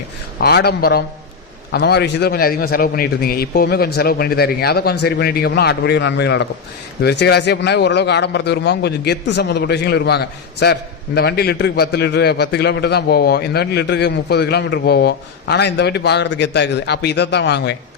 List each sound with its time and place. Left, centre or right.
0.3 s speech: left